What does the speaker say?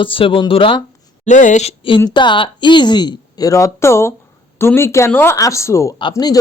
হচ্ছে বন্ধুরা লেশ ইনতা ইজি, এর অর্থ তুমি কেন আসছো। আপনি।